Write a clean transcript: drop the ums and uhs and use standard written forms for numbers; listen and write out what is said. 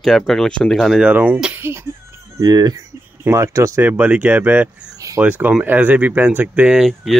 Cap का collection दिखाने जा रहा हूँ। ये मास्टर शेफ वाली कैप है और इसको हम ऐसे भी पहन सकते हैं। ये।